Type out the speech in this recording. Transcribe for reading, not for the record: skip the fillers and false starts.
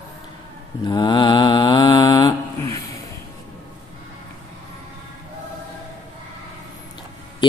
Nah.